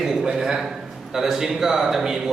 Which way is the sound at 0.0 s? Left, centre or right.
Centre.